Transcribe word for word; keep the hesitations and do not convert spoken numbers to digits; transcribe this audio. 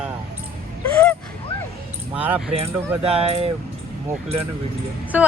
મારા ફ્રેન્ડો બધાએ મોકલ્યો ને વિડીયો. શું?